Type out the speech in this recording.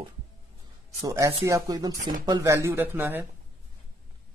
सो ऐसे ही आपको एकदम सिंपल वैल्यू रखना है।